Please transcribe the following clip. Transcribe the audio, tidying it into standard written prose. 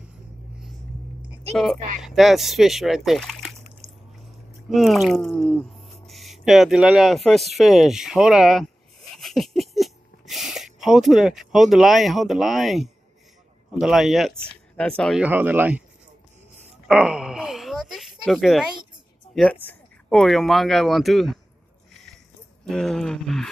I think it's gone. That's fish right there. Yeah, Delilah, first fish. Hold on. Hold the line, hold the line. Hold the line, yes. That's how you hold the line. Oh, look at that. Yes. Oh, your mom got one too.